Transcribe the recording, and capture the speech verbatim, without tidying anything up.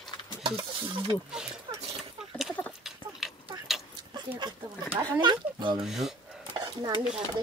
बाबा। नानीले।